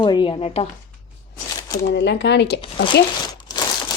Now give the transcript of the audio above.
വഴിയാണ് കേട്ടോ. അപ്പോൾ ഞാനെല്ലാം കാണിക്കാം. ഓക്കെ.